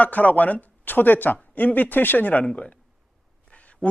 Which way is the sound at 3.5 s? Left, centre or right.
Left.